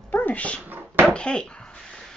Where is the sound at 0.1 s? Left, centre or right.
Left.